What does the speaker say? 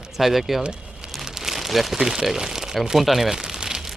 Size একই হবে, 130 টাকা করে। এখন কোনটা নেবেন?